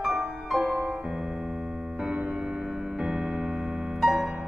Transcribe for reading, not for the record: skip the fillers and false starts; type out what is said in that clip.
(no speech)